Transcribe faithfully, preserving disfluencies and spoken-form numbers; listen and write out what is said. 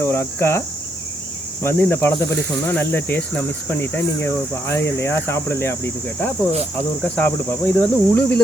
ஒரு அக்கா வந்து இந்த பழத்தை பற்றி சொன்னால் நல்ல டேஸ்ட், நான் மிஸ் பண்ணிட்டேன், நீங்கள் ஆயலையா சாப்பிடலையா அப்படின்னு கேட்டால், அப்போ அது ஒருக்கா சாப்பிட்டு பார்ப்போம். இது வந்து உழுவில.